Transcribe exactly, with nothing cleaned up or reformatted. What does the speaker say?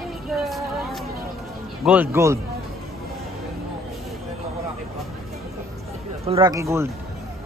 Gold, gold. Full Rocky gold.